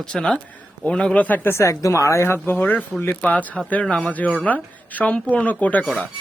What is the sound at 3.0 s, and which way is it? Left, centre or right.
A woman's voice, left.